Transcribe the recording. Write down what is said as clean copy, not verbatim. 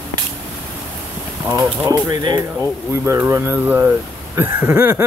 Oh, we better run this side.